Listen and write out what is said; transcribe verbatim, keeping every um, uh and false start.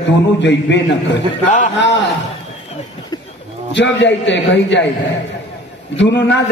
दोनों जइबे न करे। जब जाई तो कहीं जाई, दोनों ना।